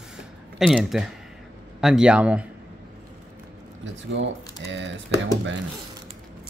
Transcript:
E niente, andiamo. Let's go e speriamo bene.